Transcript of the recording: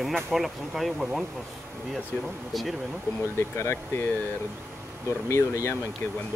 En una cola, pues un caballo huevón, pues olvídate, ¿no? No sirve, ¿no? Como el de carácter dormido le llaman, que cuando